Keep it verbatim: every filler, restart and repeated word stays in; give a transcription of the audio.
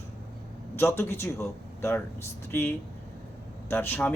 যত কিছুই হোক, তার স্ত্রী, তার স্বামী।